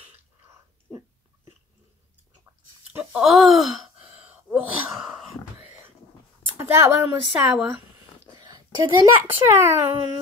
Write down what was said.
Oh, that one was sour. To the next round.